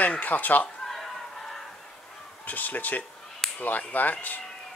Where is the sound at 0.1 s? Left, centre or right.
Left.